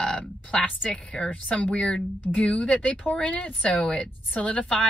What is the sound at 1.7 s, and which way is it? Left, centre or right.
Speech, left.